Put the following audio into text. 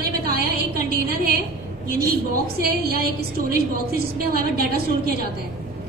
मैंने बताया एक कंटेनर है, यानी एक बॉक्स है या एक स्टोरेज बॉक्स है जिसमें हमारे पास डाटा स्टोर किया जाता है।